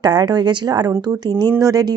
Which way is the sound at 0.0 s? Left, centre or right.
Right.